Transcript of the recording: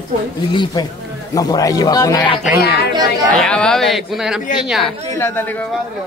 Y Lipe. No, por ahí va con una gran piña. Allá va, ve, con una gran piña.